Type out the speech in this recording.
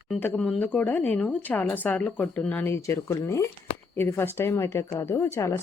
ఇంతకు ముందు కూడా నేను చాలాసార్లు కొట్టున్నాను ఈ చెరుకుల్ని. ఇది ఫస్ట్ టైం అయితే కాదు, చాలా.